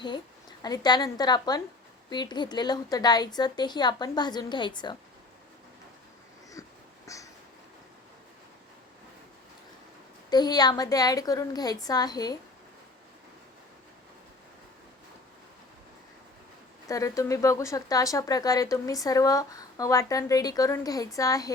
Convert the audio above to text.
आणि त्यानंतर आपण पीठ घेतलेलं होतं डाळीचं, तेही आपण भाजून घ्यायचं. तेही यामध्ये ॲड करून घ्यायचं आहे. तर तुम्ही बघू शकता अशा प्रकारे तुम्ही सर्व वाटण रेडी करून घ्यायचं आहे.